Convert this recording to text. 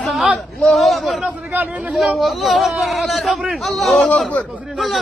الله أكبر. النصر قالوا إنه الله أكبر. صبرين. الله أكبر.